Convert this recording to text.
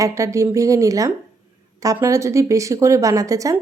একটা ডিম ভেঙে নিলাম। তা আপনারা যদি বেশি করে বানাতে চান